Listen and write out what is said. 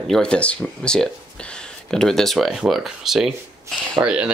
You like this. Let me see it. Gotta do it this way. Look, see? All right, and